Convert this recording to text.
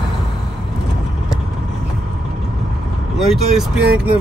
No i to jest piękne.